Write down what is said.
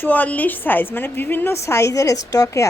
44 size, মানে বিভিন্ন সাইজের স্টকে।